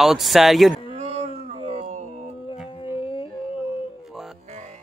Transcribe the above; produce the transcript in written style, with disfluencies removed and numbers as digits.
Outside yun.